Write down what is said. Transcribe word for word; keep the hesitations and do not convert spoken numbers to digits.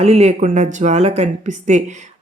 లేకుండా జ్వాల కనిపిస్తే.